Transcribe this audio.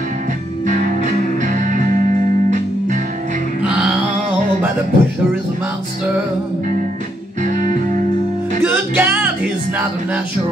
Oh, but the pusher is a monster. Good God, he's not a natural.